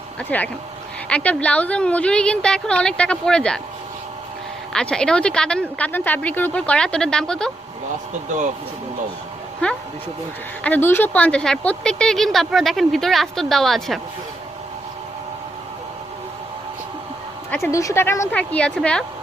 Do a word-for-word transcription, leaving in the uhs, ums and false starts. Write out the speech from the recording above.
আচ্ছা রাখেন। একটা ব্লাউজের মজুরি কিন্তু এখন অনেক টাকা পড়ে যায়। আচ্ছা, এটা হচ্ছে কাতান, কাতান ফ্যাব্রিকের উপর করা। তো এটার দাম কত? আস্তর দেওয়া ব্লাউজ। হ্যাঁ, আচ্ছা দুশো পঞ্চাশ। আর প্রত্যেকটাই কিন্তু আপনারা দেখেন ভিতরে আস্তর দেওয়া আছে। আচ্ছা, দুশো টাকার মধ্যে আর কি আছে ভাইয়া?